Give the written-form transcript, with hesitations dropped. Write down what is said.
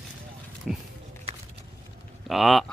Đó.